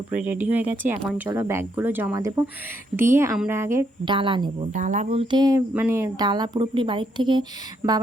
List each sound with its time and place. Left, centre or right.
0.1 s speech: centre